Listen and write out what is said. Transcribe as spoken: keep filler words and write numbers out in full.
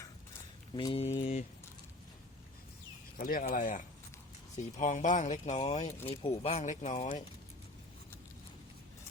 มี เขาเรียกอะไรอ่ะ สีพองบ้างเล็กน้อย มีผุบ้างเล็กน้อย